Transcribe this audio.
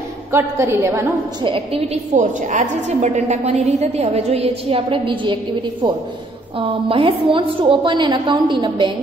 Cut કરી લેવાનો છે. એક્ટિવિટી 4 છે. આજે છે બટન ટાંકવાની રીત હતી. હવે જોઈએ છીએ આપણે બીજી activity 4. Mahesh wants to open an account in a bank.